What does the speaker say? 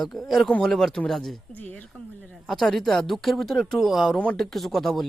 এরকম হলে এবার তুমি রাজি? জি, এরকম হলে রাজি। আচ্ছা রীতা, দুঃখের ভিতরে একটু রোমান্টিক কিছু কথা বলি।